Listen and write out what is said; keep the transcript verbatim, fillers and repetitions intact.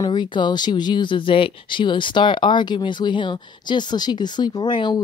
Rico. She was using Zach. She would start arguments with him just so she could sleep around.